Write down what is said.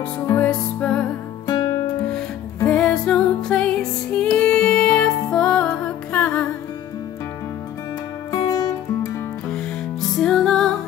Whisper, there's no place here for her kind. Still on.